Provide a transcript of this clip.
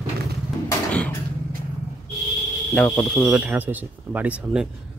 দেখো কত সুন্দর ঢ্যাঁড়স হয়েছে বাড়ির সামনে।